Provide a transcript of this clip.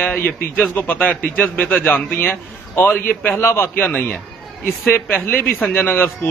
है, ये टीचर्स को पता है, टीचर्स बेहतर जानती हैं। और ये पहला वाकया नहीं है, इससे पहले भी संजय नगर स्कूल।